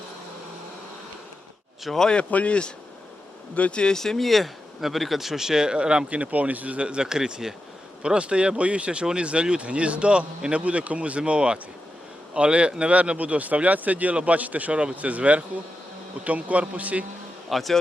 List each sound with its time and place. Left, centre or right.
1.8 s a man's voice: centre
2.3 s speech: left; by 17.1 s right
17.5 s a man's voice: centre